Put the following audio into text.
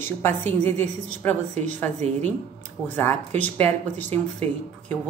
Eu passei uns exercícios para vocês fazerem por zap, que eu espero que vocês tenham feito, porque eu vou.